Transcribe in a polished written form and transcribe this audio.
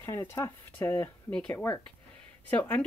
Kind of tough to make it work. So under